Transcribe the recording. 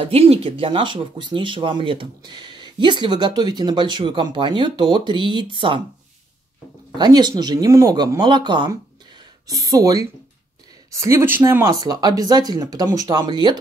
Холодильнике для нашего вкуснейшего омлета. Если вы готовите на большую компанию, то 3 яйца. Конечно же, немного молока, соль, сливочное масло обязательно, потому что омлет